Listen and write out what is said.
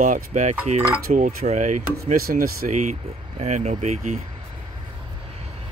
Box back here, tool tray. It's missing the seat, but no biggie.